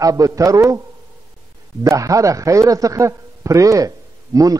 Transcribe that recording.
ابترو د هره خیره څخه پرې.